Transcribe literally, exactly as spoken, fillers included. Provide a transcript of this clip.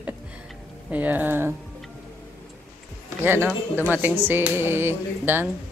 Ayan. Ayan, oh, dumating si Dan.